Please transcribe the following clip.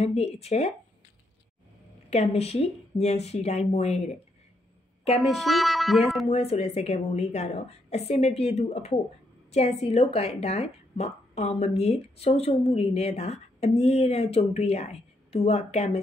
နှစ်အချက် ကံမရှိဉာဏ်ရှိတိုင်းမွဲတဲ့။ကံမရှိဉာဏ်မွဲဆိုတဲ့စကားပုံလေးကတော့ အစင်မပြေသူအဖို့ ကြံစီလောက်ကိုင်အတိုင်းမအောင်မမြင်ဆုံးရှုံးမှုတွေနဲ့သာအမြဲတမ်းကြုံတွေ့ရတယ်။ သူကကံမ